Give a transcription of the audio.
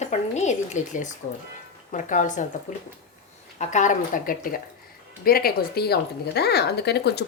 చింతపండుని దీంట్లో ఇట్లా వేసుకోవాలి, మనకు కావాల్సినంత పులుపు, ఆ కారం తగ్గట్టుగా. బీరకాయ కొంచెం తీయగా ఉంటుంది కదా, అందుకని కొంచెం.